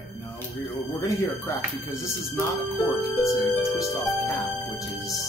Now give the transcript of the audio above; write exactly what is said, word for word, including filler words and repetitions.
No, we're, we're gonna hear a crack because this is not a cork, it's a twist-off cap, which is